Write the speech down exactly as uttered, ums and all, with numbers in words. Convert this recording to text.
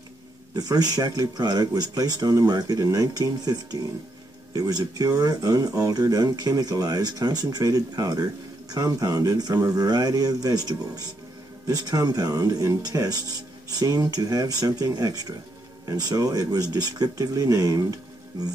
The first Shaklee product was placed on the market in nineteen fifteen. It was a pure, unaltered, unchemicalized, concentrated powder compounded from a variety of vegetables. This compound, in tests, seemed to have something extra, and so it was descriptively named.